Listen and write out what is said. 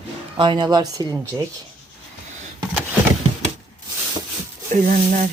Aynalar silinecek. Ölenler.